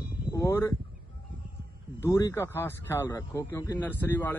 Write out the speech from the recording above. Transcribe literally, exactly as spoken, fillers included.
और दूरी का खास ख्याल रखो, क्योंकि नर्सरी वाले।